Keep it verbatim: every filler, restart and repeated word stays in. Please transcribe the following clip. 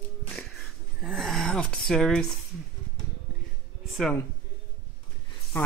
Of the service. So.